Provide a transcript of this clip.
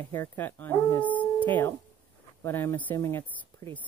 Haircut on his tail, but I'm assuming it's pretty